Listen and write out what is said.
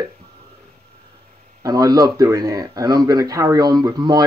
And I love doing it, and I'm going to carry on with my